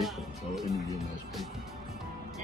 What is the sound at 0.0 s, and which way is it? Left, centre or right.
Music, centre.